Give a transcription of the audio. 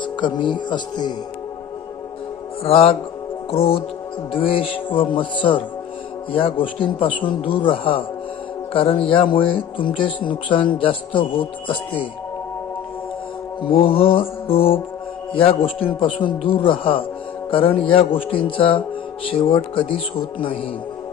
कमी असते. राग, क्रोध, द्वेष व मत्सर या गोष्टींपासून दूर राहा, कारण यामुळे तुमचेच नुकसान जास्त होत असते. मोह, लोभ या गोष्टींपासून दूर राहा, कारण या गोष्टींचा शेवट कधीच होत नाही.